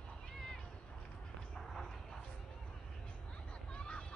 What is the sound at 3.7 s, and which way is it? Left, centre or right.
Vehicle, centre.